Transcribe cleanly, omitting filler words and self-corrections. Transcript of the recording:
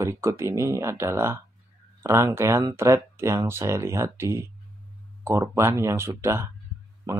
Berikut ini adalah rangkaian thread yang saya lihat di korban yang sudah.